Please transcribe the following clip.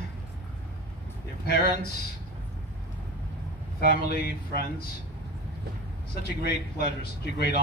Dear parents, family, friends, such a great pleasure, such a great